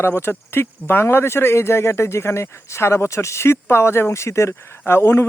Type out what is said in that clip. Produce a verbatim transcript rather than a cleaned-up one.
বছর, ঠিক বাংলাদেশের এই জায়গাটায় যেখানে সারা বছর শীত পাওয়া যায় এবং শীতের অনুভূতি।